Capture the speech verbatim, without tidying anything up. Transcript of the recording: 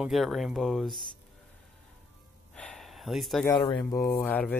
Don't get rainbows. At least I got a rainbow out of it.